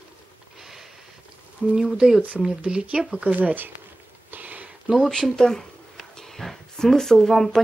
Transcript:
Не удается мне вдалеке показать. Но, в общем-то, смысл вам понятен.